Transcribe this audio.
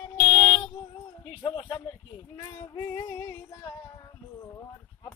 কি সমস্যা আপনার কি?